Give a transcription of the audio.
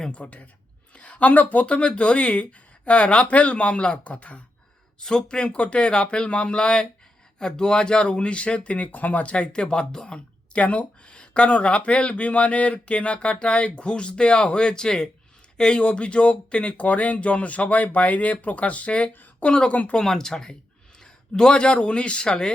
কোর্টের। আমরা প্রথমে ধরি রাফেল মামলার কথা। সুপ্রিম কোর্টে রাফেল মামলায় 2019-এ তিনি ক্ষমা চাইতে বাধ্য হন। কেন? কারণ রাফেল বিমানের কেনাকাটায় ঘুষ দেওয়া হয়েছে এই অভিযোগ তিনি করেন জনসভায়, বাইরে প্রকাশ্যে কোনো রকম প্রমাণ ছাড়াই। 2019 সালে।